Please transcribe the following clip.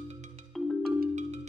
(no speech)